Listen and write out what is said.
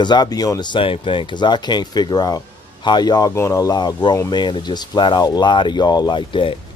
Because I be on the same thing, because I can't figure out how y'all gonna allow a grown man to just flat out lie to y'all like that.